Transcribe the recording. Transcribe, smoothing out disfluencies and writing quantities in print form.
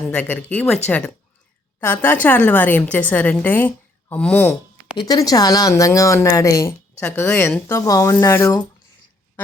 దగ్గరికి వచ్చాడు. తాతాచార్యుల వారు ఏం చేశారంటే, అమ్మో ఇతను చాలా అందంగా ఉన్నాడే, చక్కగా ఎంతో బాగున్నాడు.